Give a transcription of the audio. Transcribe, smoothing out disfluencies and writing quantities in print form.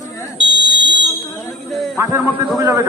মাঠের মধ্যে ঢুকে যাবে।